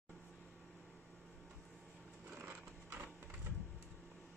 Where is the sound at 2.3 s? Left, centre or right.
Right.